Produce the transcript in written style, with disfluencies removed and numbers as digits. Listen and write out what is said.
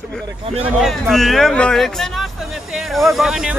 BMX. Gle na šta me tera. Ja ne.